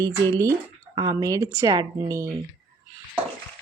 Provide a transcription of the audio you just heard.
Jelly আমের চাটনি।